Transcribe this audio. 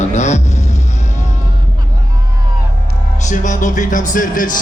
Siemano, witam serdecznie.